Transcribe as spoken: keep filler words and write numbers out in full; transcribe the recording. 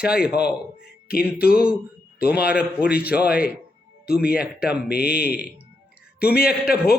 হও, কিন্তু তোমার পরিচয় তুমি একটা মেয়ে, তুমি একটা ভোগ।